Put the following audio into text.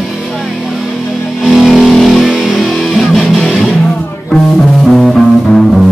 (no speech)